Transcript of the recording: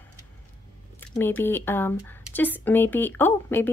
Maybe, just maybe, oh, maybe